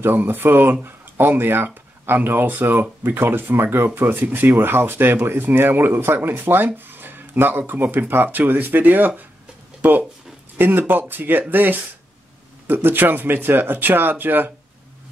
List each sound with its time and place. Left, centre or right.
0.0 s speech: right